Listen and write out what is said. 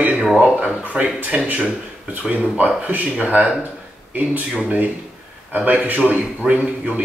In your arm and create tension between them by pushing your hand into your knee and making sure that you bring your knee.